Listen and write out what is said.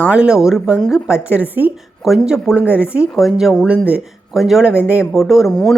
4ல் 1 பங்கு பச்சரிசி, கொஞ்சம் புழுங்கரிசி, கொஞ்சம் உளுந்து, கொஞ்சோண்டு வெந்தயம் போட்டு ஒரு 3.